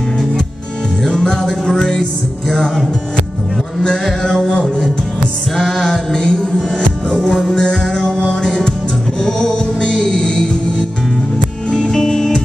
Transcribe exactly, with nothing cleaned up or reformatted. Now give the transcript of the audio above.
And by the grace of God, the one that I wanted beside me, the one that I wanted to hold me.